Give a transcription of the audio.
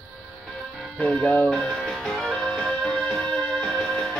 Here we go.